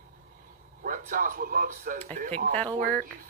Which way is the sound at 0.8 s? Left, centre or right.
Right.